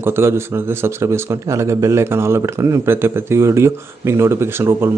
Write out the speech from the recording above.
కొత్తగా చూస్తున్నట్లయితే సబ్స్క్రైబ్ చేసుకోండి. అలాగే బెల్ ఐకాన్ ఆన్లో పెట్టుకోండి. నేను ప్రతి ప్రతి వీడియో మీకు నోటిఫికేషన్ రూపంలో.